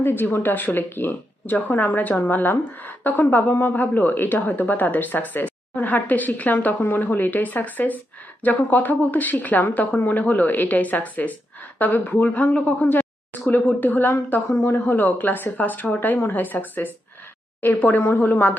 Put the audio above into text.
আমাদের জীবনটা আসলে কি? যখন আমরা জন্মালাম তখন বাবা মা ভাবলো এটা হয়তো বা তাদের সাকসেস। যখন হাঁটতে শিখলাম তখন মনে হলো এটাই সাকসেস। যখন কথা বলতে শিখলাম তখন মনে হলো এটাই সাকসেস। তবে ভুল ভাঙলো কখন? স্কুলে ভর্তি হলাম তখন মনে হলো ক্লাসে ফার্স্ট হওয়াটাই মনে হয় সাকসেস। এরপরে মনে হলো।